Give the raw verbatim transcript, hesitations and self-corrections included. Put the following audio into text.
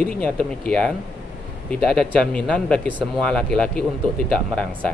Dirinya demikian, tidak ada jaminan bagi semua laki-laki untuk tidak merangsang.